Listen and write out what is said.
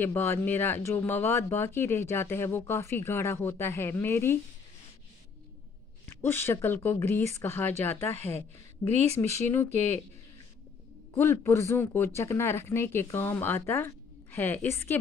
के बाद मेरा जो मवाद बाकी रह जाता है वो काफ़ी गाढ़ा होता है। मेरी उस शक्ल को ग्रीस कहा जाता है। ग्रीस मशीनों के कुल पुर्ज़ों को चकना रखने के काम आता है। इसके।